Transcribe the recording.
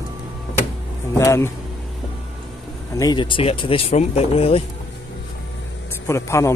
And then I needed to get to this front bit really to put a pan on.